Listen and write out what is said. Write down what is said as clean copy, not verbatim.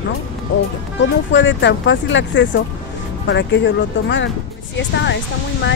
¿No? O cómo fue de tan fácil acceso para que ellos lo tomaran. Sí, está muy mal.